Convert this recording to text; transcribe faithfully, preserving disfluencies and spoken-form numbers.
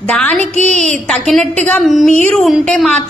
దానికి తగినట్టుగా మీరు ఉంటే మాత్రం.